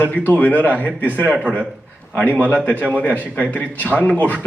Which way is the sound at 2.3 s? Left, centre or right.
Left.